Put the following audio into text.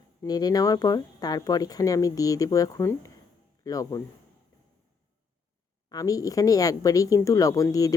নেড়ে নেওয়ার পর তারপর এখানে আমি দিয়ে দেবো এখন লবণ। আমি এখানে একবারেই কিন্তু লবণ দিয়ে দেব।